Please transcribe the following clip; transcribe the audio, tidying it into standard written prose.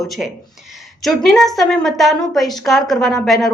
છે. ચૂંટણીના સમયે મતદાનનો બહિષ્કાર કરવાના બેનરો.